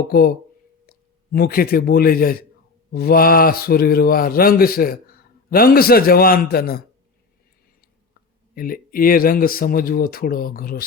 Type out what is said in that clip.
લોકો મુખેથી બોલે જાય, વાહ સુરવીર વાહ, રંગ છે, રંગ છે જવાન તને. એટલે એ રંગ સમજવો થોડો અઘરો.